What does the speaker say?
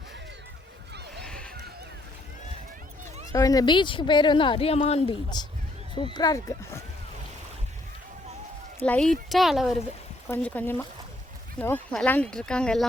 So இந்த பீச்சுக்கு பேர் வந்து அரியமான் பீச். சூப்பராக இருக்குது. லைட்டாக அலை வருது கொஞ்சம் கொஞ்சமாக. நோ விளாண்டுட்டு இருக்காங்க எல்லாம்.